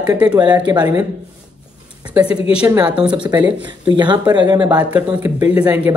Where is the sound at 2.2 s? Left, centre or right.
Left.